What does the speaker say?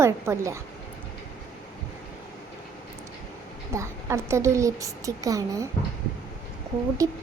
കുഴപ്പമില്ല. ഇതാ അടുത്തത് ലിപ്സ്റ്റിക്കാണ്. കൂടി.